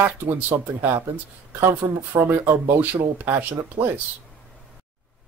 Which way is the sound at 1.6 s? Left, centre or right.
Right.